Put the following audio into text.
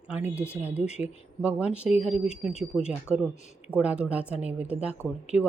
आणि दुसऱ्या दिवशी भगवान श्रीहरी विष्णूंची पूजा करून गोडाधोडाचा नैवेद्य दाखवून किंवा.